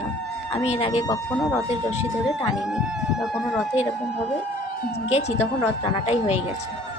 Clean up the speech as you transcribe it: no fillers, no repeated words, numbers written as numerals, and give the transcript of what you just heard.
আমি এর আগে কখনো রথের রশি ধরে টানিনি বা কোনো রথে এরকমভাবে গেছি, তখন রথ টানাটাই হয়ে গেছে।